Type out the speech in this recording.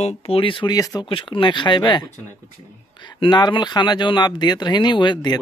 पूड़ी सूड़ी ये तो कुछ नहीं खाए बे? कुछ नहीं, कुछ नहीं। नॉर्मल खाना जो आप देत रही नहीं, वह देत।